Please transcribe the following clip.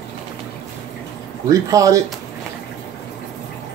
Repot it.